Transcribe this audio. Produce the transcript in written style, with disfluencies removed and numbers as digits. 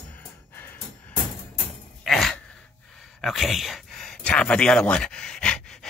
Okay, time for the other one.